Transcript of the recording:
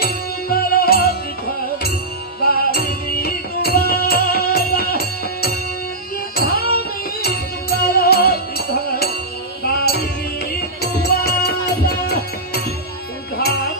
तुकलो तिथ दाविली तुवाला, जिथं मी चुकलो तिथं दाविली तुवाला, तुझा.